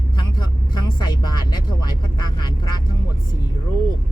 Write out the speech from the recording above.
ทั้งใส่บาตรและถวายภัตตาหารพระทั้งหมด 4 รูป